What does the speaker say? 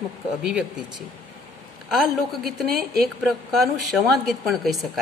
અભિવ્યક્તિ છે. આ લોકગીતને એક પ્રકારનું સંવાદ ગીત પણ કહી શકાય.